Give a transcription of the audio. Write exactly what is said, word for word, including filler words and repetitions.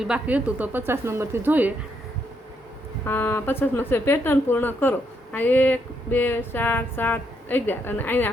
બાકી હતું, તો પચાસ નંબરથી જોઈએ. પચાસમાં છે પેટર્ન પૂર્ણ કરો. આ એક, બે, ચાર, સાત, અગિયાર અને અહીંયા.